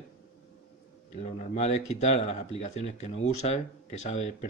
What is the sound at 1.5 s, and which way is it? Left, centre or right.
Speech, left.